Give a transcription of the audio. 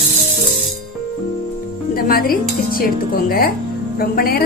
இந்த மாதிரி திரிச்சு எடுத்துக்கோங்க. ரொம்ப நேரம்.